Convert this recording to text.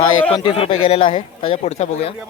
हा 29 रुपये गेलेला आहे. त्याच्या पुढचा बघूया.